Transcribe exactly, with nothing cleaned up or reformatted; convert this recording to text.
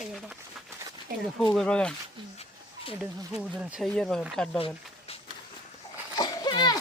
এটা ফুলের বাগান, এটা হচ্ছে ফুলের ইয়ের বাগান, কাঠ বাগান।